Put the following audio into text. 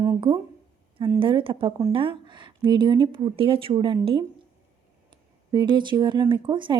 ముగ్గు. అందరూ తప్పకుండా వీడియోని పూర్తిగా చూడండి. వీడియో చివరిలో మీకు.